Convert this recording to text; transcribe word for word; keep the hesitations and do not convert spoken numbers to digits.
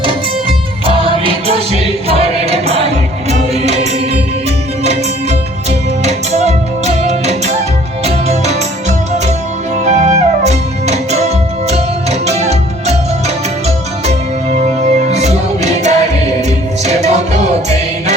আমি তো সেই ঘরের মালিক নই। জমিদারের ইচ্ছে মতো দেই না।